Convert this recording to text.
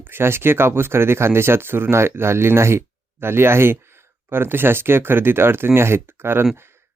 शासकीय कापूस खरेदी खानदेशात सुरू झाली नाही, झाली आहे, परंतु शासकीय खरेदीत अडचणी आहेत, कारण.